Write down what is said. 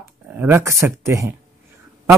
रख सकते हैं।